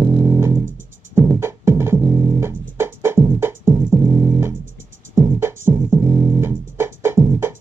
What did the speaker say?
(no speech)